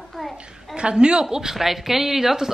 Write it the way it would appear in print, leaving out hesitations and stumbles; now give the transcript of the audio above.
Ik ga het nu ook opschrijven. Kennen jullie dat? Dat